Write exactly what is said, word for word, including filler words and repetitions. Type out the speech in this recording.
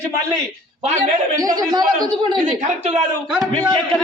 మళ్ళీ వా- మేడం వెనక తీసుకోవడం ఇది కరెక్ట్ కాదు. మేము ఎక్కడ.